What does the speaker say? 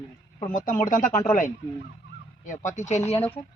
ఇప్పుడు మొత్తం ముడతంతా కంట్రోల్ అయింది. పత్తి చేంజ్ చేయండి ఒకసారి.